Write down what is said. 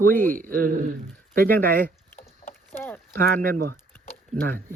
คุย เออ เป็นจังได แซ่บ ผ่านแม่นบ่ นั่น